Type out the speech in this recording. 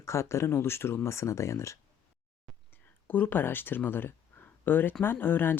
Kartların oluşturulmasına dayanır. Grup araştırmaları. Öğretmen öğrenci.